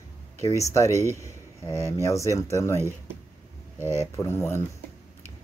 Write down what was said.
Que eu estarei me ausentando aí por um ano.